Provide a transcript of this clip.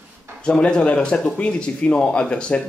Possiamo leggere dal versetto 15 fino al versetto